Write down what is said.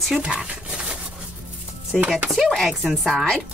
2-pack. So you get 2 eggs inside.